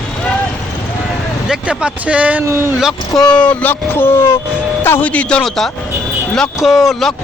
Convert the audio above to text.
দেখতে পাচ্ছেন লক্ষ লক্ষ তাওহীদি জনতা, লক্ষ লক্ষ।